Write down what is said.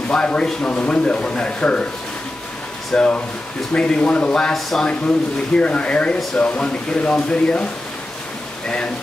Vibration on the window when that occurs. So this may be one of the last sonic booms that we hear in our area, so I wanted to get it on video. And